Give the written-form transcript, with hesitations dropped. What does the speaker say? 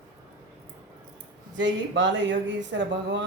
Jai Balayogeeswara Bhagavan.